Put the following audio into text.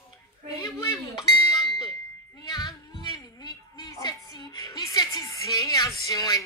I wẹ rhunmwuda unu agbọn ne iran miẹn emwi ni sẹtin ziẹn iran ziẹn ọnrẹn.